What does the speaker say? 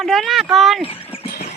เดินหน้าก่อน